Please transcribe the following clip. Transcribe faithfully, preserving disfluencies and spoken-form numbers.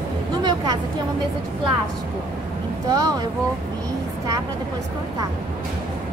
No meu caso aqui é uma mesa de plástico, então eu vou vir riscar pra depois cortar.